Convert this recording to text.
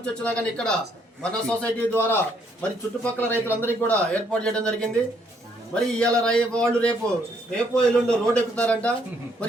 వచ్చినా కానీ ఇక్కడ మన సొసైటీ ద్వారా మరి చుట్టుపక్కల రైతులందరికీ కూడా ఏర్పాటు చేయడం జరిగింది. మరి ఇవాళ వాళ్ళు రేపు ఎల్లుండి రోడ్డు ఎక్కుతారంట. మరి.